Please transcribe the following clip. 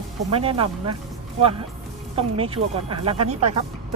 ผมไม่แนะนำนะว่าต้อง make sure ก่อนอ่ะหลังคันนี้ไปครับ